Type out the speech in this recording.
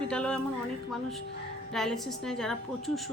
হসপিটালেও এমন অনেক মানুষ ডায়ালিসিস নেয় যারা প্রচুর।